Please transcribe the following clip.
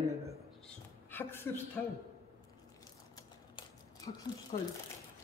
학습 스타일. 학습 스타일.